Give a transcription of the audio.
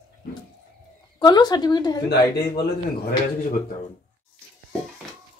କଲୁ ସାର୍ଟିଫିକେଟ। কিন্তু আইটিআই বললে তুমি ঘরে গেছে কিছু করতে পারবে না।